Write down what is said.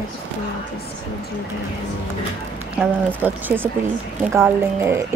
अब हम इसको अच्छे से पूरी निकाल लेंगे।